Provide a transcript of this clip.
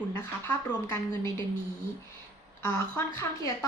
นะคะ ภาพรวมการเงินในเดือนนี้ ค่อนข้างที่จะ